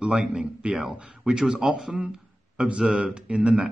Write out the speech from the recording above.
Lightning, BL, which was often observed in the